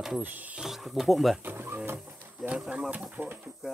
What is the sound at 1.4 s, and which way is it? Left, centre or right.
Music, right.